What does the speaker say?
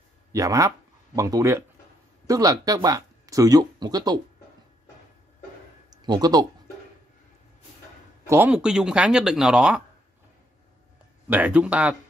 Giảm áp bằng tụ điện. Tức là các bạn sử dụng một cái tụ có một cái dung kháng nhất định nào đó để chúng ta.